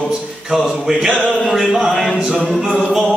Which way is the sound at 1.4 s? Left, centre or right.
Centre.